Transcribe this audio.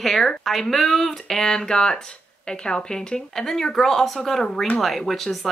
Hair. I moved and got a cow painting. And then your girl also got a ring light, which is